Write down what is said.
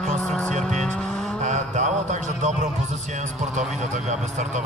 Konstrukcji R5 dało także dobrą pozycję Sportowi do tego, aby startować.